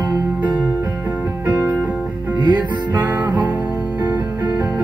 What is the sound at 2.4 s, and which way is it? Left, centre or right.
Music, right.